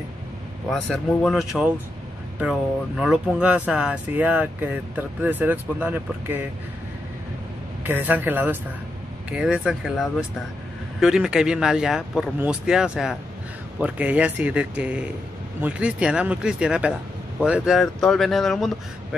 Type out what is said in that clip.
Va a hacer muy buenos shows, pero no lo pongas así a que trate de ser espontáneo, porque qué desangelado está. Qué desangelado está. Yuri me cae bien mal ya por mustia, o sea, porque ella sí de que muy cristiana, pero puede tener todo el veneno del mundo.